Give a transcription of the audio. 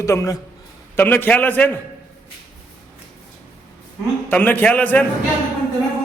તમને ખ્યાલ હશે ને? તમને ખ્યાલ હશે ને? પણ તમે.